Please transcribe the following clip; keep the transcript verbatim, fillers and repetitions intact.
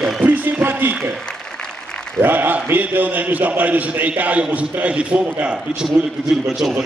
Plus sympathique. Ja, ja, meer deelnemers dan bij dus het E K, jongens. Hoe krijg je het voor elkaar? Niet zo moeilijk natuurlijk met zoveel.